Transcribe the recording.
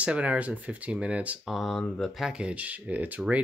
7 hours and 15 minutes on the package. It's rated.